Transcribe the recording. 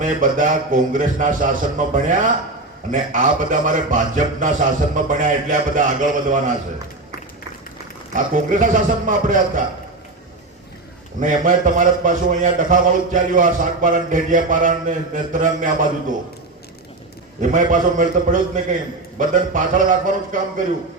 બધા કોંગ્રેસના શાસનમાં ભણ્યા અને આ બધા મારે ભાજપના શાસનમાં ભણ્યા, એટલે આ બધા આગળ વધવાના છે. આ કોંગ્રેસના શાસનમાં આપણે હતા અને એમાંય તમારે પાછું અહીંયા ડખાવાળું જ ચાલ્યું, આ સાગબારા, ઢેઢિયાપારા ને નેત્રંગ ને આ બાજુ તો એમાંય પાછો મેળ તો પડ્યો જ ને કઈ, બધાને પાછળ રાખવાનું જ કામ કર્યું.